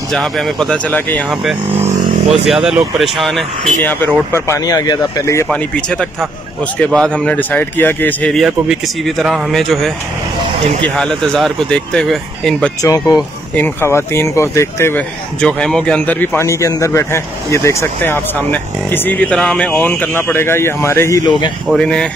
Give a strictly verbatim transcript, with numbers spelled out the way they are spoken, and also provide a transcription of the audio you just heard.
जहाँ पे हमें पता चला कि यहाँ पे बहुत ज़्यादा लोग परेशान हैं क्योंकि यहाँ पे रोड पर पानी आ गया था। पहले ये पानी पीछे तक था, उसके बाद हमने डिसाइड किया कि इस एरिया को भी किसी भी तरह हमें जो है इनकी हालत ज़ार को देखते हुए, इन बच्चों को, इन ख़वातीन को देखते हुए जो खैमों के अंदर भी पानी के अंदर बैठे हैं, ये देख सकते हैं आप सामने, किसी भी तरह हमें ऑन करना पड़ेगा। ये हमारे ही लोग हैं और इन्हें।